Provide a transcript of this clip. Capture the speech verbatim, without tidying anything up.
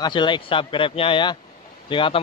Kasih like, subscribe-nya ya. Jika